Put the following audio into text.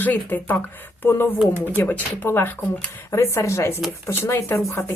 Жити так, по-новому, дівчатки, по-легкому. Рицар жезлів. Починаєте рухатись.